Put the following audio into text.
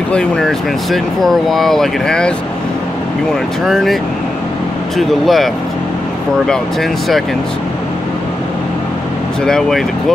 When it's been sitting for a while like it has, you want to turn it to the left for about 10 seconds, so that way the glow